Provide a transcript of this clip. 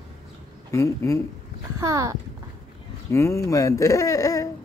ហឺ ហ៎ មែនទេ?